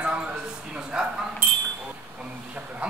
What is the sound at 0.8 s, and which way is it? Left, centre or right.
Bow-wow, centre.